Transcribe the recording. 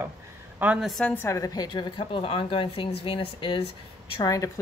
On the sun side of the page, we have a couple of ongoing things. Venus is trine to